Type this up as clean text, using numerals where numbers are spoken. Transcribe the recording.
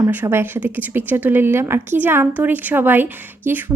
আমরা সবাই একসাথে কিছু পিকচার তুলে নিলাম। আর কি যে আন্তরিক সবাই, কি।